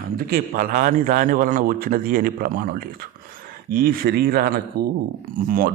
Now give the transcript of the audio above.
అందుకే ఫలాని దాని వలన వచ్చినది అని ప్రమాణం లేదు. ఈ శరీరానికి.